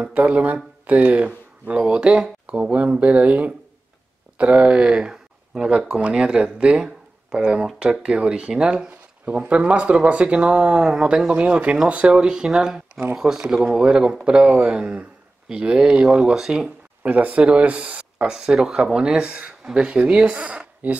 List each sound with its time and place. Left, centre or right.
0.0 s speech: right
9.2 s speech: right
18.2 s speech: centre; by 21.0 s right